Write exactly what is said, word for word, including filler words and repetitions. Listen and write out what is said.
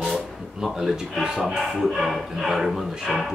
Not allergic to some food or environment or shampoo.